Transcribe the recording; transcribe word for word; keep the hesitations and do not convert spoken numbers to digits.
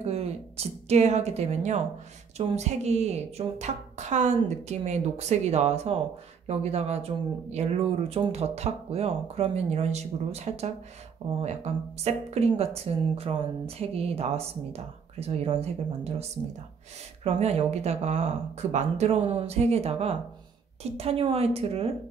짙게 하게 되면요, 좀 색이 좀 탁한 느낌의 녹색이 나와서 여기다가 좀 yellow를 좀 더 탔고요. 그러면 이런 식으로 살짝 어 약간 sap green 같은 그런 색이 나왔습니다. 그래서 이런 색을 만들었습니다. 그러면 여기다가 그 만들어 놓은 색에다가 titanium white를